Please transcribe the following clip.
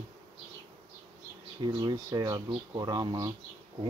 Și lui să-i aduc o ramă cu.